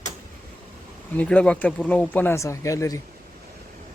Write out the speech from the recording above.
आणि इकडे बघता पूर्ण ओपन आहे असा गॅलरी.